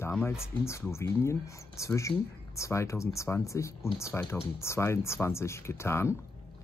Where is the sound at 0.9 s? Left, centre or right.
Left.